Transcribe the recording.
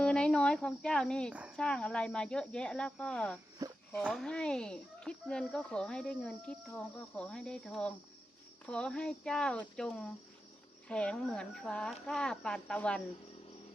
อน้อยๆของเจ้านี่สร้างอะไรมาเยอะแยะแล้วก็ขอให้คิดเงินก็ขอให้ได้เงินคิดทองก็ขอให้ได้ทอง ขอให้เจ้าจงแข็งเหมือนฟ้ากล้าปานตะวัน